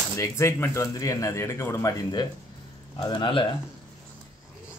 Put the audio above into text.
அந்த எக்ஸைட்மெண்ட் வந்துட்டு என்னை அதை எடுக்க விட மாட்டேங்குது. அதனால்.